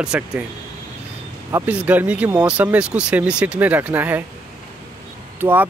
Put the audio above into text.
सकते हैं। आप इस गर्मी के मौसम में इसको सेमी सीट में रखना है। तो आप।